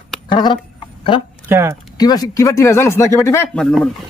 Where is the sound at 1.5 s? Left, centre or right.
Centre.